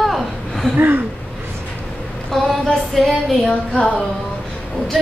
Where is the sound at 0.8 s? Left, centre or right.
Right.